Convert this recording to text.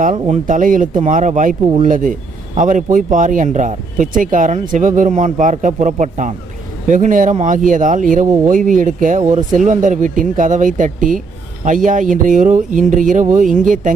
உன் தலையெழுத்து மாற வாய்ப்பு உள்ளது. அவரை போய் பார் என்றார். பிச்சைக்காரன் சிவபெருமான் பார்க்க புறப்பட்டான். வெகுநேரம் ஆகியதால் இரவு ஓய்வு எடுக்க ஒரு செல்வந்தர் வீட்டின் கதவை தட்டி, ஐயா, இன்று இரவு இங்கே.